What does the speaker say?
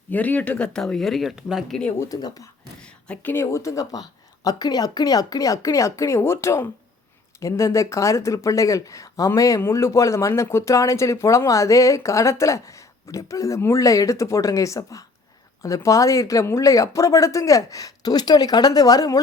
எரியட்டும் கத்தாவை, எரியட்டும். அக்கினியை ஊற்றுங்கப்பா, அக்கினியை ஊற்றுங்கப்பா. அக்கினி அக்கினி அக்கினி அக்கினி அக்கினி ஊற்றும். எந்தெந்த காரியத்தில் பிள்ளைகள் அம்மையே முள்ளு போல அந்த மண்ணை குத்துறானே சொல்லி புலமும் அதே காலத்தில் இப்படி பிள்ளை முள்ளை எடுத்து போட்டுருங்க ஏசப்பா. அந்த பாதை இருக்கிற முள்ளை அப்புறப்படுத்துங்க. துஷ்டனி கடந்து வரும்.